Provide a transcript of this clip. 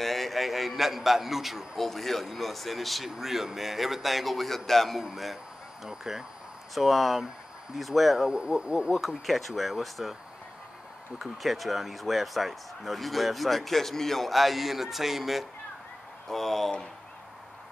Ain't nothing about neutral over here, you know what I'm saying? This shit real, man. Everything over here Damu, man. Okay. So these what could we catch you at? What could we catch you on these websites? You know, these websites. You can catch me on IE Entertainment.